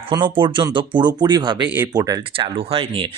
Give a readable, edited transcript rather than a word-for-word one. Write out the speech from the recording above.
এখনও পর্যন্ত পুরোপুরিভাবে এই পোর্টালটি চালু হয়নি।